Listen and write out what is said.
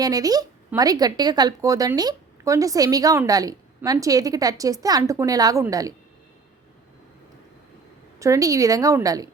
అనేది మరీ గట్టిగా కలుపుకోవద్దండి, కొంచెం సెమీగా ఉండాలి. మన చేతికి టచ్ చేస్తే అంటుకునేలాగా ఉండాలి. చూడండి, ఈ విధంగా ఉండాలి.